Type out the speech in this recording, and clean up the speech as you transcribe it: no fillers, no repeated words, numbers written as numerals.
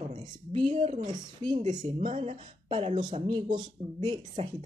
Viernes, fin de semana para los amigos de Sagitario.